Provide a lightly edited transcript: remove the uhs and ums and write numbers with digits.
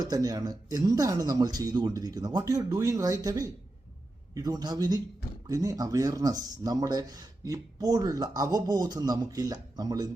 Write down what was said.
തന്നെയാണ് എന്താണ് നമ്മൾ ചെയ്തുകൊണ്ടിരിക്കുന്നത്? What you are doing right away, you don't have any awareness. നമ്മുടെ ഇപ്പോഴുള്ള അവബോധം നമുക്കില്ല. നമ്മൾ.